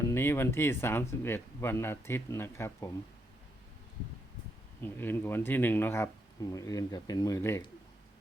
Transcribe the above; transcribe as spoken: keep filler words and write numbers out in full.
วันนี้วันที่ สามสิบเอ็ด วันอาทิตย์นะครับผม มื้ออื่นกับวันที่หนึ่งเนาะครับ มื้ออื่นก็เป็นมือเลข